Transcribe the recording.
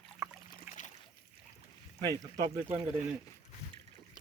นี่สต็อปไว้ก่อนก็ได้นี่